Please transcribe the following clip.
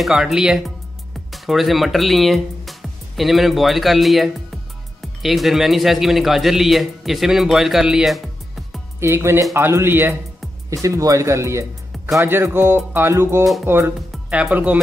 काट लिया है, थोड़े से मटर लिए हैं, इन्हें मैंने बॉईल कर लिया है। एक दरमियानी साइज़ की मैंने गाजर ली है, इसे मैंने बॉईल कर लिया है। एक मैंने आलू लिया है, इसे भी बॉईल कर लिया है। गाजर को, आलू को और एप्पल को।